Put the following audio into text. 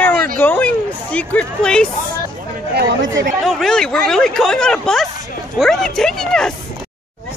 We're going secret place. No, really, we're really going on a bus? Where are they taking us?